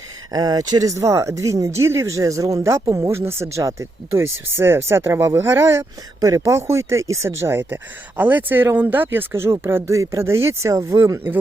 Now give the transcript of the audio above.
Через 2 неділі вже з раундапом можна саджати. Тобто вся трава вигорає, перепахуєте і саджаєте. Але цей раундап, я скажу, продається в